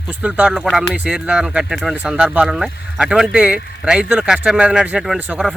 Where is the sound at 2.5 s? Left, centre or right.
Centre.